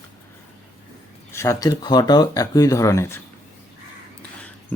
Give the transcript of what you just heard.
সাতের খটাও একই ধরনের।